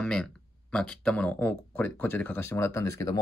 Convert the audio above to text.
面、切ったものをこちらで書かせてもらったんですけども。